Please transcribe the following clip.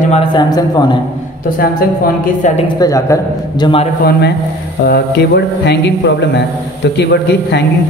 हमारा Samsung phone है तो सैमसंग फ़ोन की सेटिंग्स पे जाकर जो हमारे फ़ोन में keyboard hanging problem है तो कीबोर्ड की हैंगिंग।